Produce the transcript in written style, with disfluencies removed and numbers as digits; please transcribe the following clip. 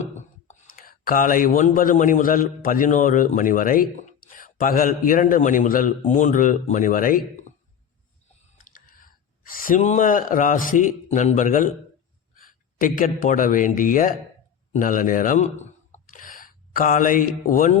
காலை 9 மணி முதல் 11 மணி வரை, பகல் 2 மணி முதல் 3 மணி வரை. சிம்ம ராசி நண்பர்கள் டிக்கெட் போட வேண்டிய நல்ல நேரம் காலை 9.